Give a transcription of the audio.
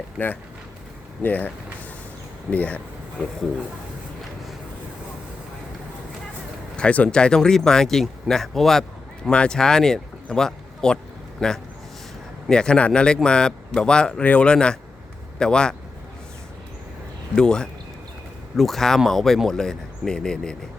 นะ เนี่ยฮะ นี่ฮะโอ้โห ใครสนใจต้องรีบมาจริงนะเพราะว่ามาช้าเนี่ยแต่ว่าอดนะ เนี่ยขนาดนาเล็กมาแบบว่าเร็วแล้วนะ แต่ว่า ดูฮะ ลูกค้าเหมาไปหมดเลยนะนี่นี่นี่นี่